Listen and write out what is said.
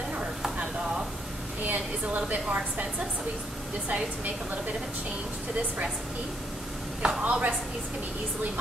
or not at all, and is a little bit more expensive, so we decided to make a little bit of a change to this recipe. You know, all recipes can be easily